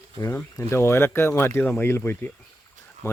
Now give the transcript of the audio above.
എന്റെ ഓയിലൊക്കെ മാറ്റിയതാണ് മയിൽ പോയിട്ട്.